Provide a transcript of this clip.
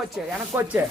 వచ్చే వెనక్కి వచ్చే.